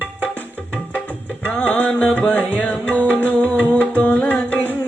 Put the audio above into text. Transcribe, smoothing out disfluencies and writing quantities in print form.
ప్రాణ భయమును తొలగించు.